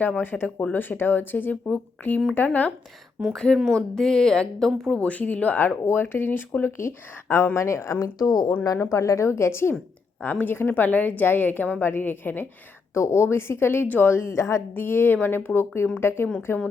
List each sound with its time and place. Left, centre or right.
0.2 s speech: left
3.3 s speech: centre; by 14.6 s left
14.8 s speech: left